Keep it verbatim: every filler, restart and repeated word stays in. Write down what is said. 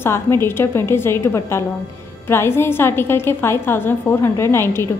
साथ में digital printed जरी दुपट्टा long. Price है इस आर्टिकल के five thousand four hundred ninety.